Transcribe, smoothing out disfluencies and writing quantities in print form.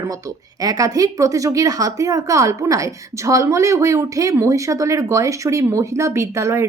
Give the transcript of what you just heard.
মতো। একাধিক প্রতিযোগীর হাতে আঁকা আলপনায় ঝলমলে হয়ে ওঠে মহিষাদলের গয়েশ্বরী মহিলা বিদ্যালয়ের।